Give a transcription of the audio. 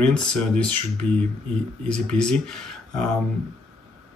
So this should be easy peasy.